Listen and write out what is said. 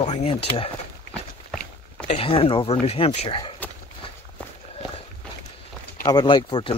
Going into Hanover, New Hampshire. I would like for it to